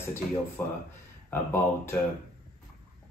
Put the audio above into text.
Of about.